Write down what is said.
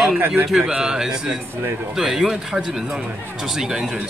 YouTube 啊，还是之类的。对，因为它基本上就是一个 Android。